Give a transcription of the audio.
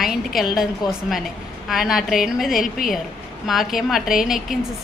ఇంటికి వెళ్ళడం కోసమని. ఆయన ఆ ట్రైన్ మీద వెళ్ళిపోయారు. మాకేమో ఆ ట్రైన్ ఎక్కించి.